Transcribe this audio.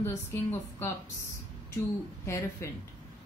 This King of Cups to Hierophant.